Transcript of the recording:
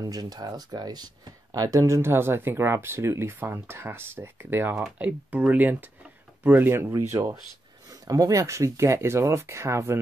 Dungeon tiles, guys. Dungeon tiles, I think, are absolutely fantastic. They are a brilliant, brilliant resource. And what we actually get is a lot of cavern.